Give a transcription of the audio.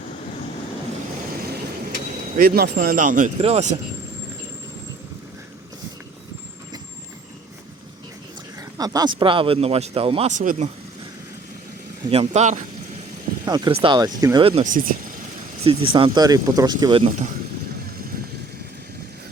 Відносно недавно відкрилася. А там справа видно, бачите, алмаз видно. Янтар. А, кристала тільки не видно, всі ті санаторії потрошки видно там.